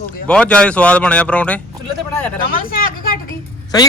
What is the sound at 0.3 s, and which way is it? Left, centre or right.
Speech, centre.